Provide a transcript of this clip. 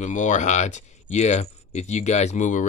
More hot. Yeah, if you guys move around.